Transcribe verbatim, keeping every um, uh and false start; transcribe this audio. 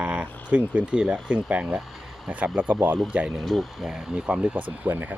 ครึ่งพื้นที่แล้วครึ่งแปลงแล้วนะครับแล้วก็บ่อลูกใหญ่หนึ่งลูกนะมีความลึกพอสมควรนะครับ